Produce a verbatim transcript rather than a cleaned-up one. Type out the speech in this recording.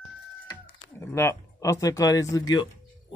La asta care zic eu.